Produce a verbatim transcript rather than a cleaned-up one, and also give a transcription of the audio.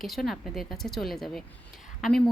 আপনাদের কাছে চলে যাবে। আমি।